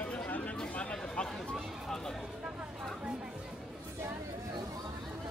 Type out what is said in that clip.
Anladım, anladım. Haklısın. Anladım.